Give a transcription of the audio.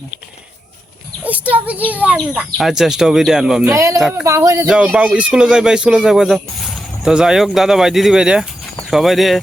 Strawberry আনবা। আচ্ছা, strawberry আনবাম না, থাক। যাও বাবু, স্কুলে যাইবা, স্কুলে যাইবা, যাও। তো যাই হোক দাদা ভাই দিদি ভাই রে সবাই রে।